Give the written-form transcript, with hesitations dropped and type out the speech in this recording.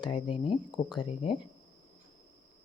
ಇದ್ದೀನಿ ಕುಕ್ಕರಿಗೆ.